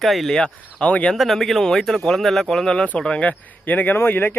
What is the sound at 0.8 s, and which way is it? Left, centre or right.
Speech, left.